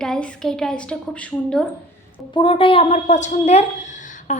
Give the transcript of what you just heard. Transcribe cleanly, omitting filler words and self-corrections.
টাইলসটা খুব সুন্দর, পুরোটাই আমার পছন্দের।